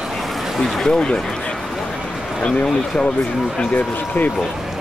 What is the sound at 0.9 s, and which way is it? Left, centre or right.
Speech, left.